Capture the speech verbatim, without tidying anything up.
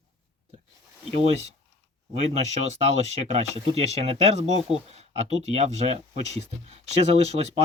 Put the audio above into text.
Так. І ось видно, що стало ще краще. Тут я ще не тер збоку, а тут я вже почистив. Ще залишилось пару.